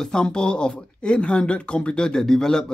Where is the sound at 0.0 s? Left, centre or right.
Centre.